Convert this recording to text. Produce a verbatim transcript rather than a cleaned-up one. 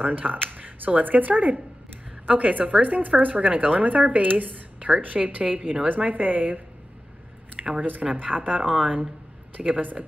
On top. So let's get started. Okay, so first things first, we're gonna go in with our base, Tarte Shape Tape, you know is my fave. And we're just gonna pat that on to give us a